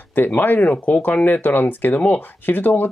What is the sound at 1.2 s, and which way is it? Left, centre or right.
Speech, left.